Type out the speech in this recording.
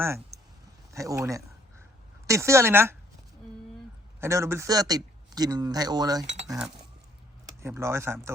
มาก ไทโอเนี่ย ติดเสื้อเลยนะ ไทโอเป็นเสื้อติดกลิ่นไทโอเลยนะครับ เรียบร้อยสามตัว